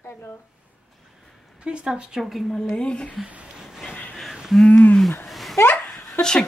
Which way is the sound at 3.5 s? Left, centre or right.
Centre.